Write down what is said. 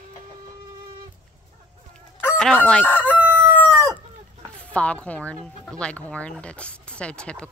I don't like foghorn, leghorn. That's so typical.